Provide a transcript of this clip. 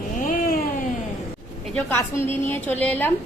এই যে কাসুন্দি নিয়ে চলে এলাম।